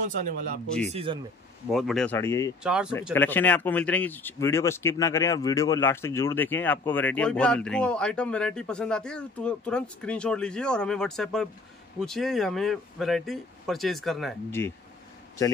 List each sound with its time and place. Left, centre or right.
0.8 s speech: right
1.7 s speech: centre
2.6 s speech: centre
3.0 s speech: centre